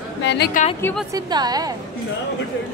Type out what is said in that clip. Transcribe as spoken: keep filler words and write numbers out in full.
मैंने कहा कि वो सीधा है।